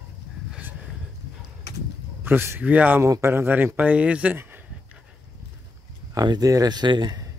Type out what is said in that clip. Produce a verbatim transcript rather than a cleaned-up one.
Proseguiamo per andare in paese a vedere se.